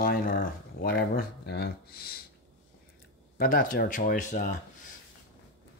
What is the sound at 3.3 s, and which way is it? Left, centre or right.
Speech, left.